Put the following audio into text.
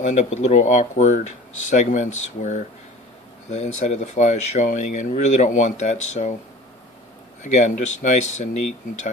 End up with little awkward segments where the inside of the fly is showing, and really don't want that. So again, just nice and neat and tidy.